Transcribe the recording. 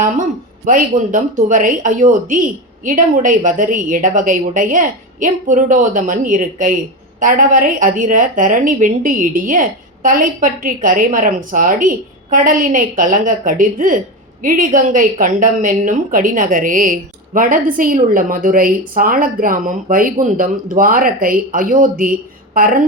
வைகுந்தம் துவரை அயோத்தி இடமுடை வதரி இடவகை உடைய எம் புருடோத்தமன் இருக்கை. தடவரை அதிர தரணி விண்டு இடிய தலைப்பற்றி கரைமரம் சாடி கடலினை கலங்க கடிது இழிகங்கை கண்டம் என்னும் கடிநகரே. வடதிசையில் உள்ள மதுரை, சாலக்கிராமம், வைகுந்தம், துவாரகை, அயோத்தி, பரந்த.